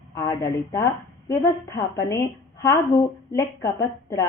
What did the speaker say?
ಆಡಳಿತ, ವ್ಯವಸ್ಥಾಪನೆ ಹಾಗೂ ಲೆಕ್ಕಪತ್ರ.